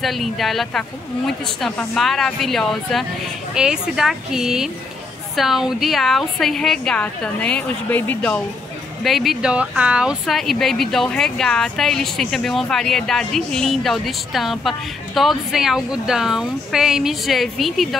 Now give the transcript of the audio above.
Linda, ela tá com muita estampa maravilhosa. Esse daqui são de alça e regata, né? Os baby doll. Baby doll alça e baby doll regata. Eles têm também uma variedade linda, ó, de estampa. Todos em algodão. PMG